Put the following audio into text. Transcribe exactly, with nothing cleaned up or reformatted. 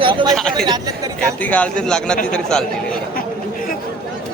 याती घालते लग्नात तरी चालतील. हे बघा.